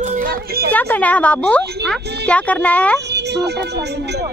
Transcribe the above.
क्या करना है बाबू? क्या करना है?